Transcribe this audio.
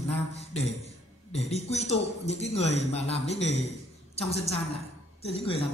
Nam để đi quy tụ những cái người mà làm cái nghề trong dân gian lại, tức là những người làm.